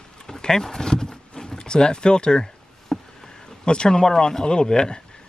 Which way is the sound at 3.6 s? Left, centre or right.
Left.